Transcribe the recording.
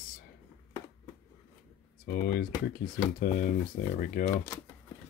It's always tricky sometimes. There we go.